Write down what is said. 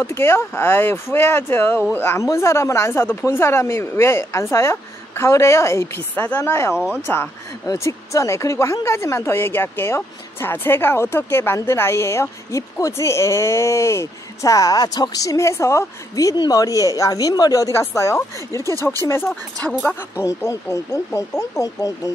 어떻게 해요? 아이, 후회하죠. 안 본 사람은 안 사도 본 사람이 왜 안 사요? 가을에요? 에이, 비싸잖아요. 자, 직전에. 그리고 한 가지만 더 얘기할게요. 자, 제가 어떻게 만든 아이예요? 잎꽂이 에이. 자, 적심해서 윗머리에, 아, 윗머리 어디 갔어요? 이렇게 적심해서 자구가 뿡뿡뿡뿡뿡뿡뿡뿡뿡.